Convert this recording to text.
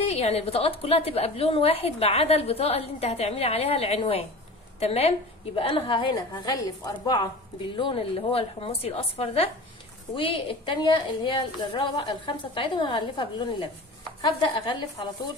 يعني البطاقات كلها تبقى بلون واحد ما عدا البطاقة اللي انت هتعملي عليها العنوان. تمام. يبقى أنا هنا هغلف 4 باللون اللي هو الحمصي الأصفر ده، والتانية اللي هي الرابعة الخامسة بتاعتهم هغلفها باللون اللبني. هبدأ اغلف على طول.